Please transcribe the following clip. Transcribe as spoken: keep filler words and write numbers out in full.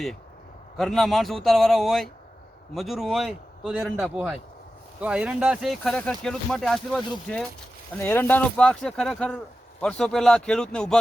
ઘરના માણસો ઉતારવાળા હોય, મજૂર હોય તો જ એરંડા પોહાય. તો આ એરંડા છે એ ખરેખર ખેડૂત માટે આશીર્વાદરૂપ છે અને એરંડાનો પાક છે ખરેખર વર્ષો પહેલાં ખેડૂતને ઊભા.